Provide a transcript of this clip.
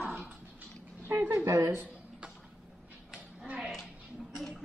What do you think that is? Alright.